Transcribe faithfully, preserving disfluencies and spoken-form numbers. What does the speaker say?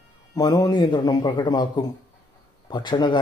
മനോനിയന്ത്രണം പ്രകടമാക്കും. ഭക്ഷണ.